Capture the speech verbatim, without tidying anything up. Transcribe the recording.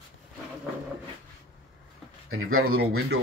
And you've got a little window.